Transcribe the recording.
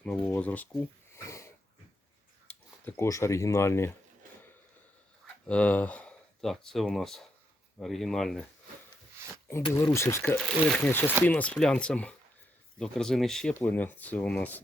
Нового зразку. Також оригінальні. Так, це у нас оригінальна білорусівська верхня частина з флянцем до корзини зчеплення. Це у нас.